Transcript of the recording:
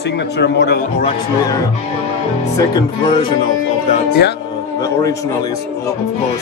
Signature model, or actually a second version of that. Yeah. The original is, of course,